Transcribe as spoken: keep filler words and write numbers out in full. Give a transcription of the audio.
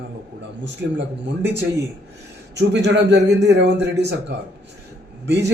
కూడా ముస్లింలకు మొండి చెయ్యి చూపించడం జరిగింది రేవంత్ రెడ్డి సర్కారు. బీజేపీ.